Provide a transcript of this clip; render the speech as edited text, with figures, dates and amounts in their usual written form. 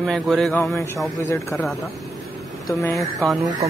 मैं गोरेगांव में shop visit कर रहा था तो मैं कानू।